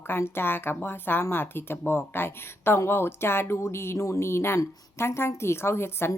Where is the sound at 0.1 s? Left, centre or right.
Left.